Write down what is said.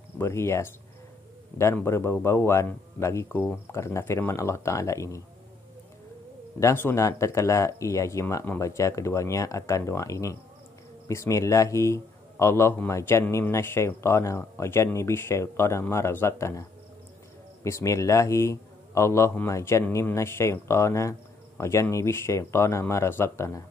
Berhias dan berbau-bauan bagiku karena firman Allah Ta'ala ini. Dan sunat tatkala ia jima membaca keduanya akan doa ini. Bismillahi Allahumma jannibna syaitana wa jannibis syaitana ma razaqtana. Bismillahi Allahumma jannibna syaitana wa jannibis syaitana ma razaqtana.